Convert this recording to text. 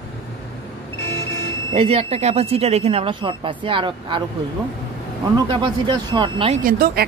এই যে একটা ক্যাপাসিটার এখানে আমরা শর্ট পাচ্ছি, আরও খুঁজবো। অন্য ক্যাপাসিটার শর্ট নাই, কিন্তু।